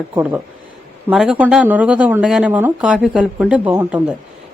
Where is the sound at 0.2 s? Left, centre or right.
Centre.